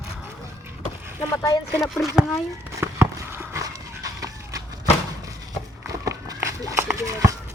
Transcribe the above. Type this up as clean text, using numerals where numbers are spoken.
Namatayan sila pre sa ngayon. Wala siguro.